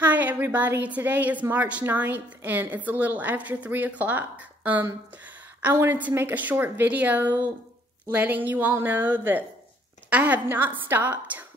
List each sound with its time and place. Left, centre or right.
0.0 s a woman's voice: right